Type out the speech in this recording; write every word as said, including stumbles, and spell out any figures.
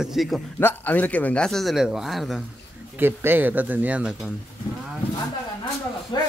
Chico, no, a mí lo que vengas es el Eduardo. Qué pegue está teniendo con... Anda ganando a la suegra.